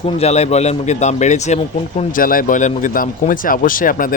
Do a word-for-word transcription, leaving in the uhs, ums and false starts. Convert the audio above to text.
কোন জেলায় ব্রয়লার মুরগির দাম বেড়েছে এবং কোন কোন জেলায় ব্রয়লার মুরগির দাম কমেছে, অবশ্যই আপনাদের।